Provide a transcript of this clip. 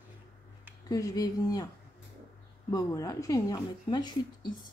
Que je vais venir, bon voilà, je vais venir mettre ma chute ici.